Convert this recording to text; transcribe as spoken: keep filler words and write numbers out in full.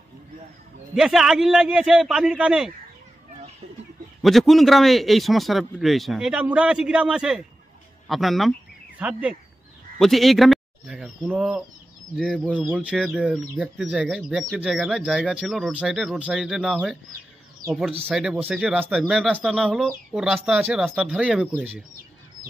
দেশে আগুন লাগিয়েছে পানির কানে। বলছে কোন গ্রামে এই সমস্যাটা রয়েছে? এটা মুড়াগাছি গ্রাম আছে। আপনার নাম? সাদ্দেক। বলছি এই গ্রামে জায়গার কোনো যে বল- বলছে যে ব্যক্তির জায়গায়, ব্যক্তির জায়গা নয়, জায়গা ছিল রোড সাইডে, রোড সাইডে না হয়ে অপর সাইডে বসেছে। রাস্তায় মেন রাস্তা না হলেও ওর রাস্তা আছে, রাস্তার ধারেই আমি করেছি।